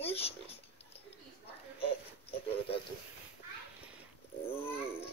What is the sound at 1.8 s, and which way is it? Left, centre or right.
Speech, centre.